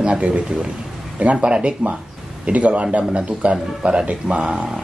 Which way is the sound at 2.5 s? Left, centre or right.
Right.